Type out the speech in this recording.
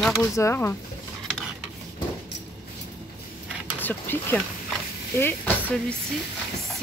Arroseur sur pic. Et celui-ci,